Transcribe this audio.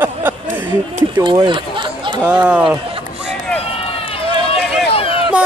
Kicked it away. Oh.